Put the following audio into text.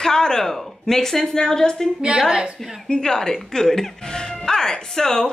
Make sense now, Justin? You got it? Yeah. You got it. Good. All right, so